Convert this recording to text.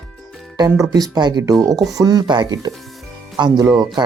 10 rupees packet ఒక full packet అందులో.